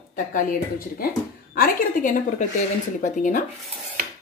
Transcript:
தக்காளி எடுத்து வச்சுருக்கேன். அரைக்கிறதுக்கு என்ன பொருட்கள் தேவைன்னு சொல்லி பார்த்தீங்கன்னா,